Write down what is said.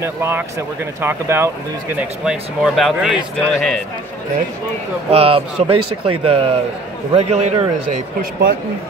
Locks that we're going to talk about. Lou's going to explain some more about these. Go ahead. Okay. So basically the regulator is a push button.